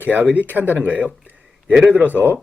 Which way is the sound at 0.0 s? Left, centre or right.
Right.